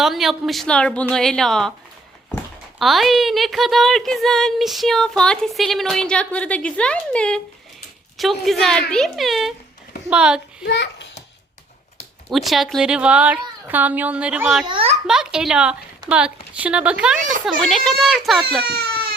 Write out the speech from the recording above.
Yapmışlar bunu Ela. Ay ne kadar güzelmiş ya. Fatih Selim'in oyuncakları da güzel mi? Çok güzel değil mi? Bak. Uçakları var, kamyonları var. Bak Ela, bak şuna bakar mısın? Bu ne kadar tatlı.